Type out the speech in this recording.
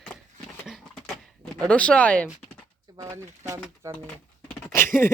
Рушаємо. Хіба вони встануть самі.